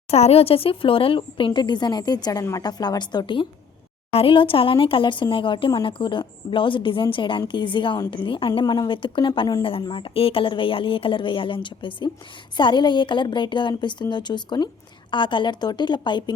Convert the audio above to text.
శారీ వచ్చేసి floral print design అయితే ఇచ్చాడనమాట ఫ్లవర్స్ తోటి. శారీలో చాలానే కలర్స్ ఉన్నాయి కాబట్టి మనకు బ్లౌజ్ డిజైన్ చేయడానికి ఈజీగా ఉంటుంది. అంటే మనం వెతుక్కునే పని ఉండదన్నమాట, ఏ కలర్ వేయాలి ఏ కలర్ వేయాలి అని చెప్పేసి. శారీలో ఏ కలర్ బ్రైట్గా కనిపిస్తుందో చూసుకొని ఆ కలర్ తోటి ఇట్లా పైపింగ్.